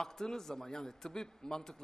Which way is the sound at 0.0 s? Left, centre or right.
Centre.